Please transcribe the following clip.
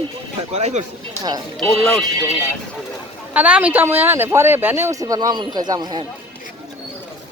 করাই করছে। হ্যাঁ। দোলনা উঠছে, দোলনা। আর আমি তো আমি এখানে পরে ভ্যানে উঠছি, পর মামুন কয় যাবো। হ্যাঁ।